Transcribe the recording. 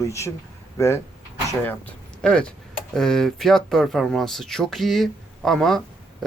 için ve şey yaptı. Evet, fiyat performansı çok iyi ama.